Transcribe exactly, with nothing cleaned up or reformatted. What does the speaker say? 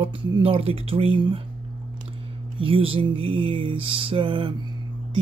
Nordic Dream using his uh,